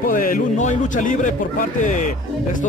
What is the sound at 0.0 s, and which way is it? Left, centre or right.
A man's voice, left.